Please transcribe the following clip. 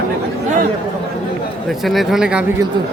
দেখছেন এই ধরনের গাভী কিন্তু।